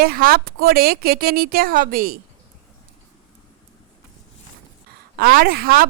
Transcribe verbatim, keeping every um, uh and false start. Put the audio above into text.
Half করে কেটে নিতে হবে। আর হাফ।